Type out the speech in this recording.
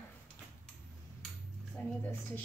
So I need this to